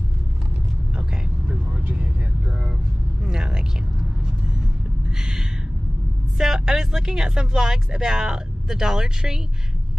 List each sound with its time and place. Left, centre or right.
1.5 s vehicle: right
3.3 s a sound: centre
6.3 s speech: centre